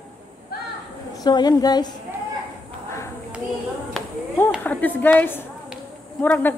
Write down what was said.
So ayan guys. Oh, at least guys, murag.